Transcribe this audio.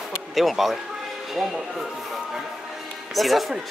They won't bother. Walmart protein, goddammit. See that?